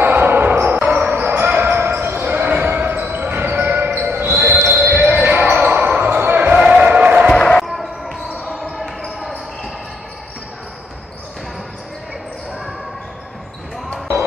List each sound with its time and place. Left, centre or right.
0.0 s basketball bounce: right
6.8 s a sound: right
7.3 s basketball bounce: centre
7.6 s basketball bounce: centre